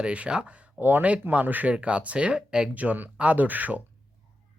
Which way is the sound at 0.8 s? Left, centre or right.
Right.